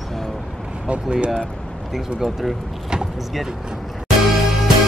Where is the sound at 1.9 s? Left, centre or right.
Centre.